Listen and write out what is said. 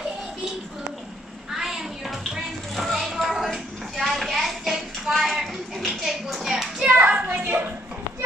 Beep boop. I am your friendly neighborhood gigantic fire extinguisher. What would you?